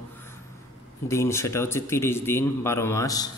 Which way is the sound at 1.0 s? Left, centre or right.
Centre.